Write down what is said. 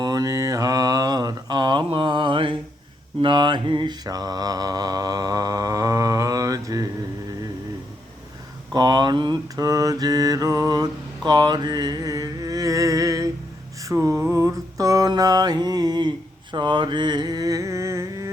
মণিহার আমায় নাহি সাজে, কণ্ঠ যে রোধ করে সুর তো নাহি সরে।